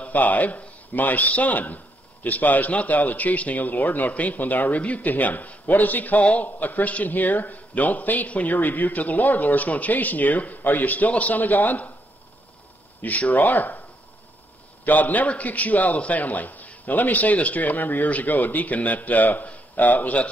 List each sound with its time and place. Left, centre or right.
0.0 s a man's voice: left
13.0 s a man's voice: left
14.9 s a man's voice: left